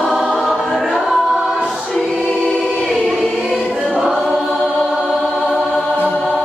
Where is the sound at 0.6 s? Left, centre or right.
Centre.